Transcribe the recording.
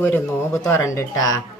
ഒരു നോമ്പ് തുറണ്ടിട്ടാ.